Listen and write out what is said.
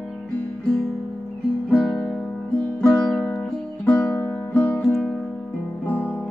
(no speech)